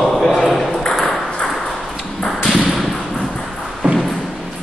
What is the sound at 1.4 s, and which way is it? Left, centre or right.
Ping, centre.